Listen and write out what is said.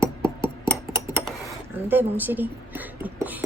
안 돼, 몽실이.